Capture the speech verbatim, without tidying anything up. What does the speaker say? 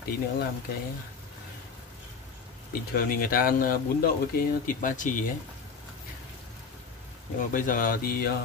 Tí nữa làm cái, bình thường thì người ta ăn bún đậu với cái thịt ba chỉ ấy, nhưng mà bây giờ đi.